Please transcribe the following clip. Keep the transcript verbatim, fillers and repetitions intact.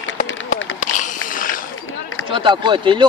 Что такое? Ты Лёх?